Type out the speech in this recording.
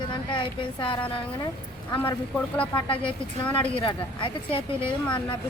అంటే అయిపోయింది సార్ అని అనగానే, మరి మీ కొడుకుల పట్టా చేయించినామని అడిగిరట. అయితే చేపించలేదు, మా అన్న.